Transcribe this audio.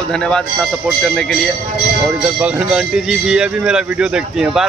धन्यवाद इतना सपोर्ट करने के लिए। और इधर बगल में आंटी जी भी है, भी मेरा वीडियो देखती हैं। बार।